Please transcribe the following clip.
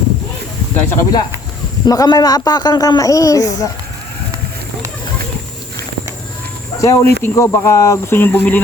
Tayo sa kabila. Baka may maapakan kang mais. Eh, wala. Kaya ulitin ko, baka gusto niyo bumili.